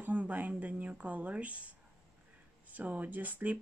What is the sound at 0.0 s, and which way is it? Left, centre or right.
Speech, right.